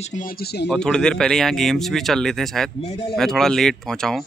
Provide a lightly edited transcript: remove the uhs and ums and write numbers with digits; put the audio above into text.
और थोड़ी देर पहले यहाँ गेम्स भी चल रहे थे शायद, मैं थोड़ा लेट पहुँचा हूँ।